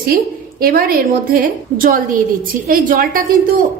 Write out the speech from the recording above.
এবার এর মধ্যে জল দিয়ে দিচ্ছি। এই জলটা কিন্তু